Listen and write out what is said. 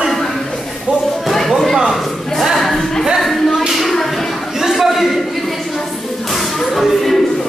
Korkma. He? He? Yürüş bakayım.